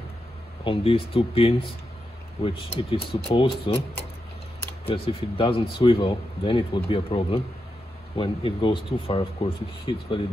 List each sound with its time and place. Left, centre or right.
0.7 s speech: left
4.8 s speech: left